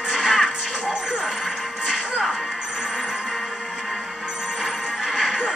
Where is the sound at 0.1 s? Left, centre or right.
Centre.